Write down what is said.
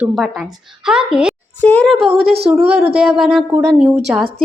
ತುಂಬ thanks. ಹಾಗೆ ಸೇರಬಹುದೇ ಸುಡುವ ಹೃದಯವನ ಕೂಡ ನೀವು ಜಾಸ್ತಿ.